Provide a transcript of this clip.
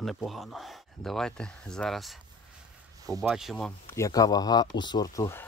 Непогано. Давайте зараз побачимо, яка вага у сорту.